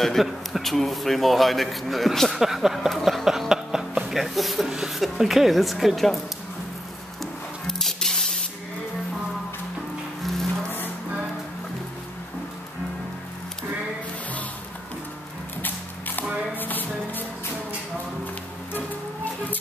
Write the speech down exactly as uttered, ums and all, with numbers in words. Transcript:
I need two, three more Heineken. And Okay. Okay, that's a good job.